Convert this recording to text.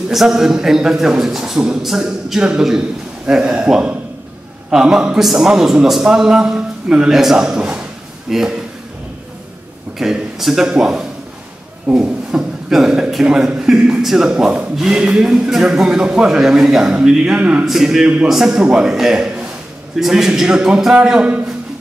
Esatto, è invertita la posizione. Su, sali, gira il bacino. Ecco qua. Ah, ma questa mano sulla spalla. Esatto. Yeah. Ok, se da qua. Che rimane. Se da qua. Giri dentro. Tiro il gomito qua, cioè americana. Americana, sempre uguale. Sempre uguale, Se invece giro il contrario.